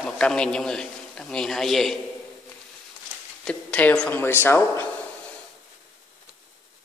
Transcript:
100.000 nha mọi người, 100.000 hai về. Tiếp theo phần 16.